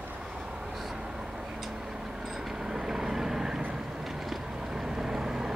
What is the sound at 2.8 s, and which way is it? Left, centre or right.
Vehicle, centre.